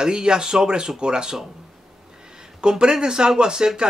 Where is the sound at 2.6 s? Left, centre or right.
Right.